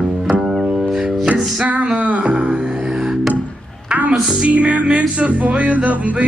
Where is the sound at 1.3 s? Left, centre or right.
Right.